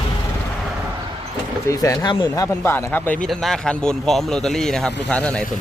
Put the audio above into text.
455,000 บาทนะครับใบมีดด้านหน้าคานบนพร้อมโรตารี่นะครับลูกค้าท่านไหนสน